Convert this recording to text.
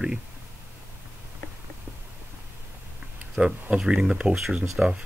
So I was reading the posters and stuff.